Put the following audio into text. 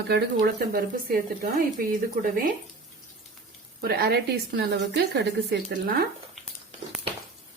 கடுகு உளுத்தம் பருப்பு சேர்த்துட்டோம். இப்போ இது கூடவே ஒரு அரை டீஸ்பூன் அளவுக்கு கடுகு சேர்த்துடலாம்.